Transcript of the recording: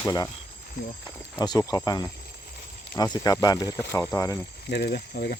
หมดแล้ว เอาซุปเขาฟังนะ เอาสิกลับบ้านไปเฮ็ดกับข้าวต่อได้นี่ เดี๋ยวเดี๋ยวเอาไปกัน